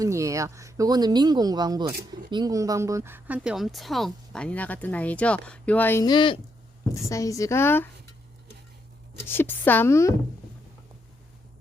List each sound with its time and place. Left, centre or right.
0.0 s a woman's voice: centre
9.2 s a woman's voice: centre